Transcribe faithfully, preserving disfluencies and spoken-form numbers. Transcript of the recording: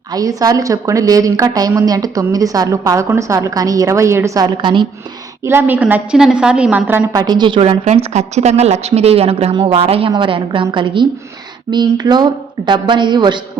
ఐదు సార్లు చెప్పుకోండి. లేదు ఇంకా టైం ఉంది అంటే తొమ్మిది సార్లు, పదకొండు సార్లు కానీ, ఇరవై ఏడు సార్లు కానీ, ఇలా మీకు నచ్చినన్ని సార్లు ఈ మంత్రాన్ని పఠించి చూడండి ఫ్రెండ్స్. ఖచ్చితంగా లక్ష్మీదేవి అనుగ్రహము, వారాహి అమ్మవారి అనుగ్రహం కలిగి మీ ఇంట్లో డబ్బు అనేది.